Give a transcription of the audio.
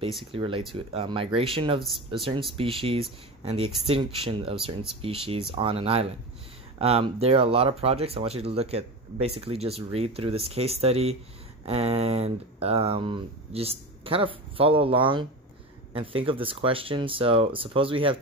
Basically relate to migration of a certain species and the extinction of certain species on an island. There are a lot of projects. I want you to look at, basically just read through this case study and just kind of follow along and think of this question. So suppose we have